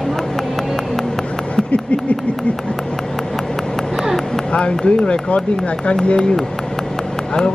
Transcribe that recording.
I'm okay. I'm doing recording, I can't hear you.